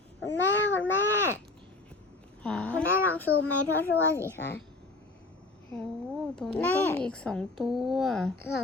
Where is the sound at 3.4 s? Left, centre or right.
Left.